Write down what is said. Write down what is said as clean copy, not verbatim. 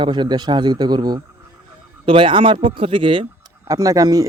পয়সা দিয়ে সহযোগিতা করব। তো ভাই আমার পক্ষ থেকে আপনাকে আমি